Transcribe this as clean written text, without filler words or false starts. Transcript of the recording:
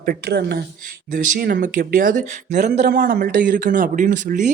பெற்றணும், இந்த விஷயம் நமக்கு எப்படியாவது நிரந்தரமாக நம்மள்ட்ட இருக்கணும் அப்படின்னு சொல்லி.